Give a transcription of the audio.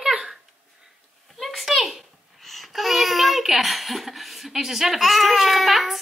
Luxie, kom je even kijken. Heeft ze zelf een stoeltje gepakt.